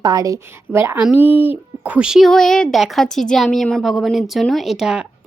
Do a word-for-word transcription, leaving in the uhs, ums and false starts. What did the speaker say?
পারে। এবার আমি খুশি হয়ে দেখাচ্ছি যে আমি আমার ভগবানের জন্য এটা।